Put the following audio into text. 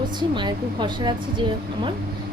করছি, মায়ের উপর ভরসা রাখছি যে আমার।